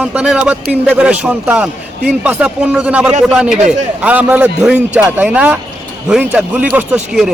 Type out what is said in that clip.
সন্তানের আবার তিনটে করে সন্তান, 3 5 15 জন আবার কোটা নেবে। আর আমরা হলো ধইঞ্চা, তাই না? ধইঞ্চা গুলি করছস কি রে?